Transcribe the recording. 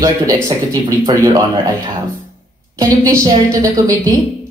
Regard to the executive refer, Your Honor, I have. Can you please share it to the committee?